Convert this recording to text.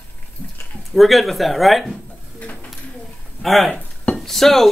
We're good with that, right? All right. So